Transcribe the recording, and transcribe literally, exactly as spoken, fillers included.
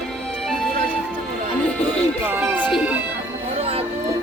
아니. 그러니까.